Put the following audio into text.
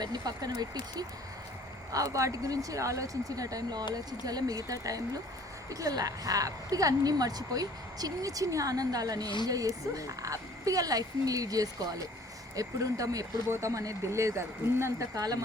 అన్నీ పక్కన పెట్టించి వాటి గురించి ఆలోచించిన టైంలో ఆలోచించాలి. మిగతా టైంలో ఇట్లా హ్యాపీగా అన్నీ మర్చిపోయి చిన్ని చిన్ని ఆనందాలని ఎంజాయ్ చేస్తూ హ్యాపీగా లైఫ్ని లీడ్ చేసుకోవాలి. ఎప్పుడు ఉంటాము ఎప్పుడు పోతాం అనేది తెలియదు కాదు, ఉన్నంత కాలం.